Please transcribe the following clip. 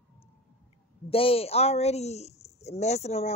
They already messing around.